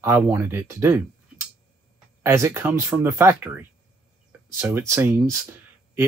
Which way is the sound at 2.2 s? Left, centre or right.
Centre.